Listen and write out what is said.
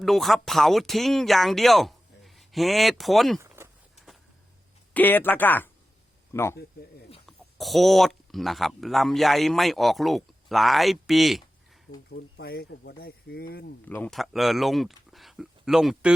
ดูครับ เผาทิ้งอย่างเดียว เหตุผล เกตละกะเนาะ โคตรนะครับ ลำไยไม่ออกลูกหลายปี ลงทุนไปก็บ่ได้คืน ลงตื้